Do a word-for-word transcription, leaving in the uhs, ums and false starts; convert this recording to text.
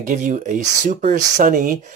Give you a super sunny